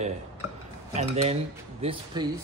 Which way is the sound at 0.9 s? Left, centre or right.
Centre.